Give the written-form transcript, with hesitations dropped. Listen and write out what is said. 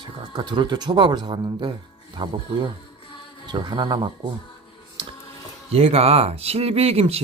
제가 아까 들어올 때 초밥을 사왔는데 다 먹고요. 저 하나 남았고, 얘가 실비김치.